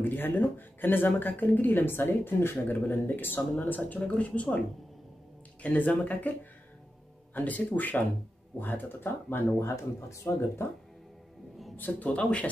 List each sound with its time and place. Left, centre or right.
0.0 s a woman's voice: left
4.0 s speech: left
5.6 s a woman's voice: left
7.3 s a woman's voice: left
10.3 s speech: left
11.7 s speech: left